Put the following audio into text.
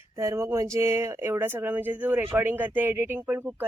तर मग म्हणजे एवढं सगळं म्हणजे तू रेकॉर्डिंग करते, एडिटिंग पण खूप.